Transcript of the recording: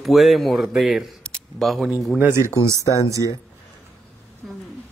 Puede morder bajo ninguna circunstancia.